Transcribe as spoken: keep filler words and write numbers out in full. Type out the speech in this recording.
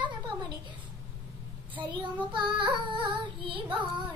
ప మరి సరిగమ పాహి.